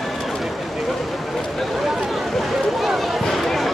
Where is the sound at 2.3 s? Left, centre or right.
Centre.